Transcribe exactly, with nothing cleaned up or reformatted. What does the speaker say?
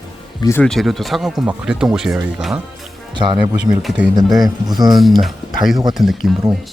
미술 재료도 사가고 막 그랬던 곳이에요, 여기가. 자, 안에 보시면 이렇게 돼 있는데 무슨 다이소 같은 느낌으로.